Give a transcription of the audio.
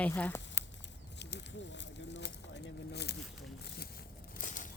คะ Before, I don't know. I never know this one.